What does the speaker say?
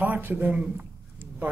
Talk to them.